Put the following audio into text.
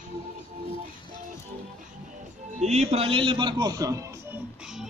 И параллельная парковка.